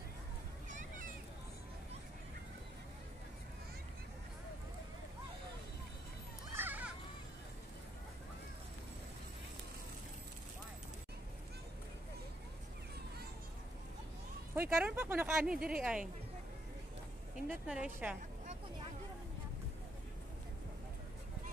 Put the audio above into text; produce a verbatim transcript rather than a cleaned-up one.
Hoy, karon pa ko nakaani diri ay. Hindot na rin siya.